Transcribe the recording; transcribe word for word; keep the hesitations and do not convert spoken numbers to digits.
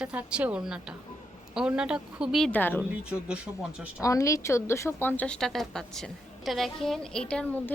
এটা থাকছে ওড়নাটা, ওড়নাটা খুবই দারুণ। অনলি চোদ্দশো পঞ্চাশ টাকা। অনলি চোদ্দোশো পঞ্চাশ টাকায় পাচ্ছেন। এটা দেখেন, এটার মধ্যে।